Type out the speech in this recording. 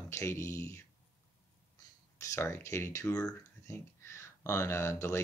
Katie Tour, I think, on the Late.